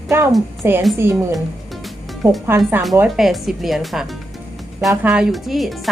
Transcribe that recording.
946,380 เหรียญค่ะ ราคาอยู่ที่